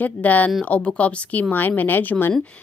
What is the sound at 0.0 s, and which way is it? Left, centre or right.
Speech, left.